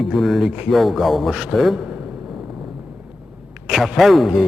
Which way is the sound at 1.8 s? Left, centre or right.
Right.